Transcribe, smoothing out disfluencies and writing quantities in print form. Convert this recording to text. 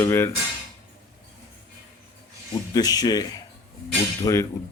উদ্দেশ্যে, বুদ্ধের।